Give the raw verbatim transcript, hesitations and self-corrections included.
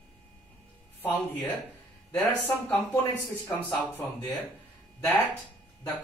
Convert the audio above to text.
Found here, there are some components which comes out from there that the